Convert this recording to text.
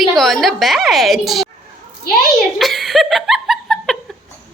On the bed.